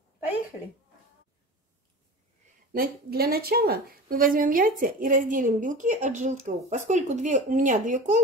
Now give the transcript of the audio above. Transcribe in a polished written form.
Поехали! Для начала мы возьмем яйца и разделим белки от желтков. Поскольку у меня две колбы,